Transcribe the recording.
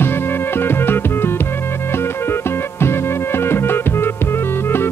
(no speech)